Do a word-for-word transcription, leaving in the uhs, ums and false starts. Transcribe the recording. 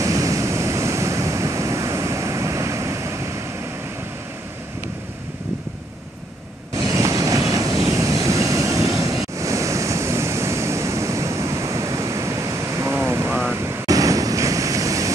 Oh Mann.